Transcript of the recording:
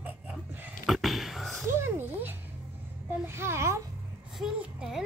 Ser ni den här filten?